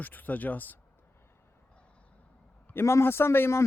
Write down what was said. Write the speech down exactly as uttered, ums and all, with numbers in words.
Tutacağız. İmam Hasan ve İmam